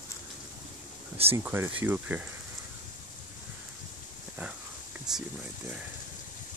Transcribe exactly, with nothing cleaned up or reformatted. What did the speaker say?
I've seen quite a few up here. Yeah, you can see them right there.